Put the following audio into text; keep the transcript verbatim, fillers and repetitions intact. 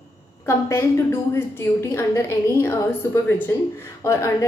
compelled to do his duty under any uh, supervision or under.